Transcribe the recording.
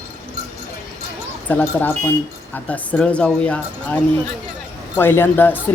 चला तर आपण आता सरळ जाऊया आणि पहिल्यांदा श्री.